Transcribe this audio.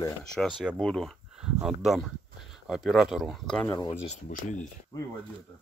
Сейчас я отдам оператору камеру, вот здесь ты будешь видеть. Ну и воде так.